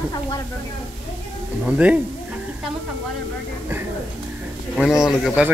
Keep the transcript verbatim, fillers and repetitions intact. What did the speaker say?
A Whataburger. ¿Dónde? Aquí estamos a Whataburger. Bueno, lo que pasa